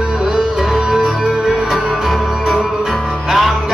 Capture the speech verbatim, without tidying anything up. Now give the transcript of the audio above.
I'm